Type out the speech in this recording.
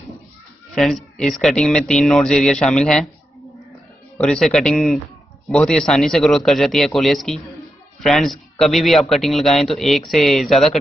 Friends, इस cutting में 3 nodes area शामिल हैं और इसे कटिंग बहुत ही आसानी से ग्रोथ कर जाती है कोलियस की। फ्रेंड्स, कभी भी आप कटिंग लगाएं तो एक से ज़्यादा।